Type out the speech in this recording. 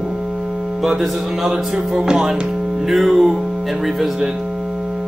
But this is another 2-for-1, new and revisited.